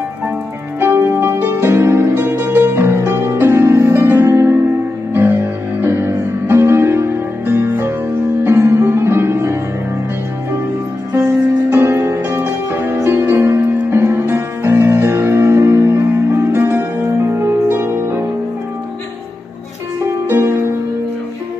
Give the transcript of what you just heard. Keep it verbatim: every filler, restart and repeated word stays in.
(no speech)